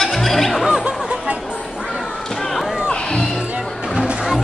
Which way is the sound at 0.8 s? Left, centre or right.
Right.